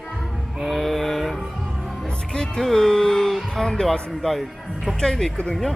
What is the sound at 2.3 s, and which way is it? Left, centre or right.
Speech, centre.